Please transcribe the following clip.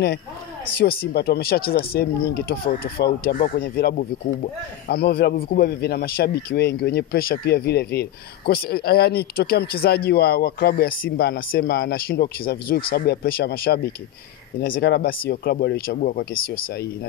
Sio Simba tu, wameshacheza sehemu nyingi tofauti tofauti, ambao kwenye vilabu vikubwa, ambao vilabu vikubwa hivi vina mashabiki wengi wenye pressure pia vile vile. Kwa yani ikitokea mchezaji wa klabu ya Simba anasema anashindwa kucheza vizuri kwa sababu ya pressure ya mashabiki, inawezekana basi hiyo klabu aliyoichagua kwake sio sahihi.